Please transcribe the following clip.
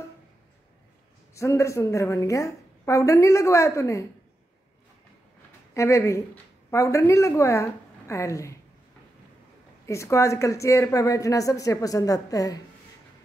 सुंदर सुंदर बन गया। पाउडर नहीं लगवाया तूने? ए बेबी, पाउडर नहीं लगवाया? ले, इसको आजकल चेयर पर बैठना सबसे पसंद आता है।